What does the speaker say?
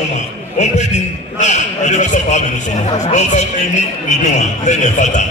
Ɔmpɛ din a ɔde bɛsɔ Kwame no so no, ɔmfa nni ne dwuma sɛdeɛ ɛfata.